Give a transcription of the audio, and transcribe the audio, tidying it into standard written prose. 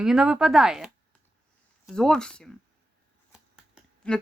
Мені не випадає. Зовсім.